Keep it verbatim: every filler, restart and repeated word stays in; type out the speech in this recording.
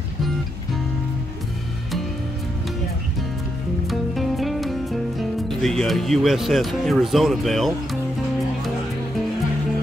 The uh, U S S Arizona Belle.